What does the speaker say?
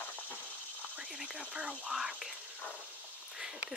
We're gonna go for a walk.